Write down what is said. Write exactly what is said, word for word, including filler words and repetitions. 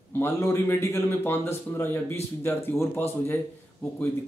मान लो रीमेडिकल में पाँच दस पंद्रह या बीस विद्यार्थी और पास हो जाए, वो कोई दिक्कत।